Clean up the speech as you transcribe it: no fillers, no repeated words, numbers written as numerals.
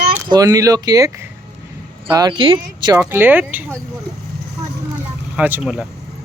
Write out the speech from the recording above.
ও নিল কেক আর কি চকলেট, হাজমোলা।